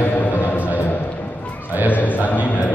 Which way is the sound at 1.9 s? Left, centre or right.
Left.